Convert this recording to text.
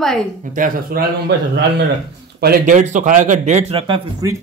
तेरा ससुराल मुंबई, ससुराल में रख। पहले डेट्स तो खाया कर, डेट्स रखा फिर फ्रिज।